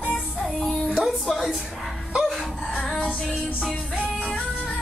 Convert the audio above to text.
That's right. Oh. A gente veio.